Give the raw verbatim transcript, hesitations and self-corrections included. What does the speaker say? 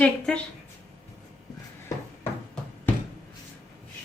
Çektir.